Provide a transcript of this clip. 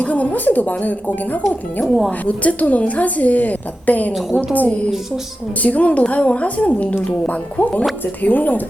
지금은 훨씬 더 많을 거긴 하거든요. 우와. 모찌 토너는 사실 라떼는 모찌 저도 못 썼어요. 지금도 사용을 하시는 분들도 많고 워낙 이제 대용량.